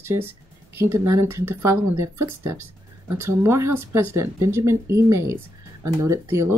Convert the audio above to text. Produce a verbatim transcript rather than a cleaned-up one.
King did not intend to follow in their footsteps until Morehouse President Benjamin E. Mays, a noted theologian,